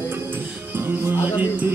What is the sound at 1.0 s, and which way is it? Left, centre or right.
Music, right.